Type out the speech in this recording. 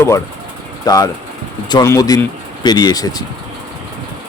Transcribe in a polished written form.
তার জন্মদিন পেরিয়ে এসেছি।